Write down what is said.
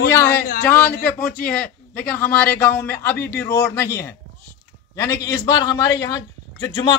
दुनिया है चांद पे पहुंची है, लेकिन हमारे गांव में अभी भी रोड नहीं है। यानी कि इस बार हमारे यहाँ जो जुमा।